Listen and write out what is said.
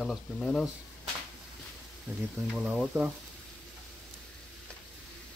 Las primeras. Aquí tengo la otra.